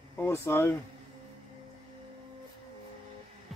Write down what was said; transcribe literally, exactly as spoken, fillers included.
Also,